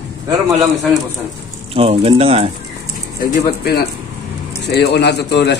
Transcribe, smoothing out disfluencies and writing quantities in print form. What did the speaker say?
Pero malang isa ni boss. Oh, ganda nga eh. Eh di ba't sa iyo ko natutunan?